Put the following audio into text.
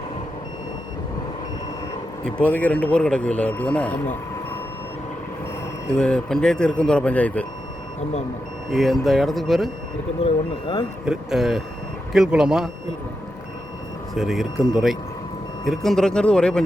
இப்போதைக்கு 2 போர் கிடக்குதுல்ல, அப்படி தானே? ஆமாம். இது பஞ்சாயத்து இருக்கந்துறை பஞ்சாயத்து. ஆமாம் ஆமாம். இந்த இடத்துக்கு பேர் இருக்கந்துறை 1. கீழ்குளமா? கீழ்குளம். சரி, இருக்கந்துறை. இருக்கந்துறைங்கிறது ஒரே பஞ்சாயத்து.